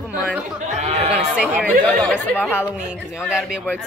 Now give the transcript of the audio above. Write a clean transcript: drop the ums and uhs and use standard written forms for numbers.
Month. We're gonna sit here and enjoy the rest of our Halloween because we don't gotta be at work.